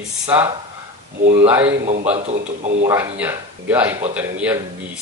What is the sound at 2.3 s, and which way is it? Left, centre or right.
Speech, right.